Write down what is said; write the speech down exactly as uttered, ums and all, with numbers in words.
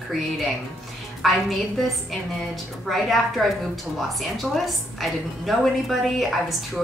Creating. I made this image right after I moved to Los Angeles. I didn't know anybody. I was too